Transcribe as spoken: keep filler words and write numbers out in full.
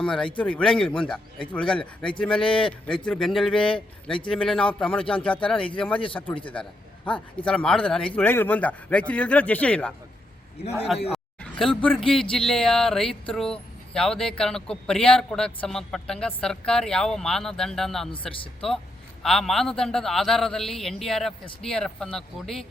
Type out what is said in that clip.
ನಮ್ಮ ರೈತರು ಉಳಿಯಂಗಿಲ್ಲ ಮುಂದೆ. ರೈತರು ಉಳಿಗಲ್ಲ. ರೈತರ ಮೇಲೆ, ರೈತರ ಬೆನ್ನೆಲುಬೆ, ರೈತರ ಮೇಲೆ ನಾವು ಪ್ರಮಾಣ ಅಂತ ಹೇಳ್ತಾರೆ. ರೈತರ ಮಧ್ಯೆ ಸತ್ತು ಹೊಡಿತಿದ್ದಾರೆ. ಹಾಂ, ಈ ಥರ ಮಾಡಿದ್ರೆ ರೈತರು ಉಳಿಯಂಗಿಲ್ಲ ಮುಂದೆ. ರೈತರು ಇಲ್ದ್ರೆ ದೇಶ ಇಲ್ಲ. ಕಲಬುರಗಿ ಜಿಲ್ಲೆಯ ರೈತರು ಯಾವುದೇ ಕಾರಣಕ್ಕೂ ಪರಿಹಾರ ಕೊಡೋಕ್ಕೆ ಸಂಬಂಧಪಟ್ಟಂಗೆ ಸರ್ಕಾರ ಯಾವ ಮಾನದಂಡನ ಅನುಸರಿಸಿತ್ತೋ, ಆ ಮಾನದಂಡದ ಆಧಾರದಲ್ಲಿ N D R F, S D R F ಅನ್ನು ಕೂಡಿ.